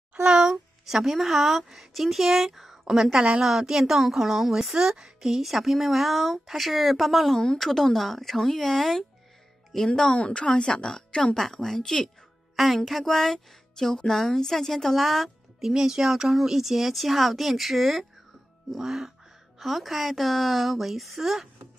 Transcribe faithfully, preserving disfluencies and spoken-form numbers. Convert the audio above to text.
Hello，小朋友们好，今天我们带来了电动恐龙维斯给小朋友们玩哦。它是帮帮龙出动的成员，灵动创想的正版玩具，按开关就能向前走啦。里面需要装入一节七号电池。哇，好可爱的维斯！